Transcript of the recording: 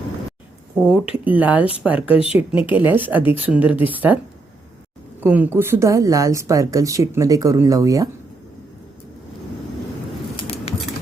ओठ लाल स्पार्कल शीटने केल्यास अधिक सुंदर दिसतात. कुंकूसुद्धा लाल स्पार्कल शीटमध्ये करून लावूया.